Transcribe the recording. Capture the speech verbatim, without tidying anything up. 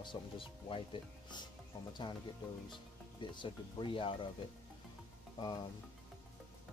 Something, just wipe it one more time to get those bits of debris out of it. Um,